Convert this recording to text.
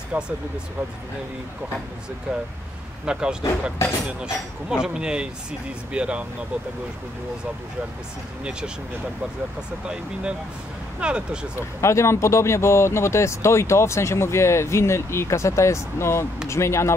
Z kaset, lubię słuchać z winyli, kocham muzykę na każdym praktycznie nośniku. Może mniej CD zbieram, no bo tego już by było za dużo, jakby CD nie cieszy mnie tak bardzo jak kaseta i winyl, no ale też jest ok. Ale ja mam podobnie, bo to jest to i to, w sensie mówię, winyl i kaseta jest no, brzmienie analogowe.